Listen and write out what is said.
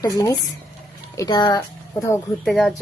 একটা জিনিস, এটা কোথাও ঘুরতে যাওয়ার।